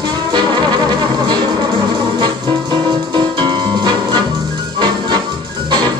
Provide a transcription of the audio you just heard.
(no speech)